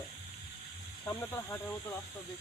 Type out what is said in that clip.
সামনে তো হাঁটার মতো রাস্তা।